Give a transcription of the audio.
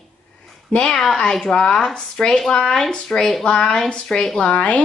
Now I draw straight line, straight line, straight line.